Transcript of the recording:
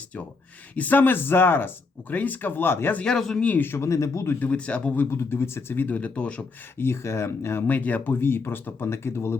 Цього. І саме зараз українська влада, я розумію, що вони не будуть дивитися, або ви будуть дивитися це відео для того, щоб їх медіа повії просто понакидували.